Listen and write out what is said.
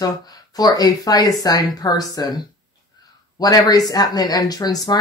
For a fire sign person. Whatever is happening and transpiring.